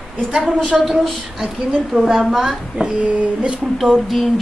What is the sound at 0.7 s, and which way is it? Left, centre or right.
A man's voice, centre.